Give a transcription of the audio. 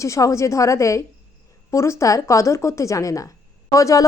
সহজে ধরা দেয়, পুরুষ তার কদর করতে জানে না। সহজ।